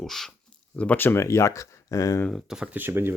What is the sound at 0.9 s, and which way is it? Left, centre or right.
Speech, left.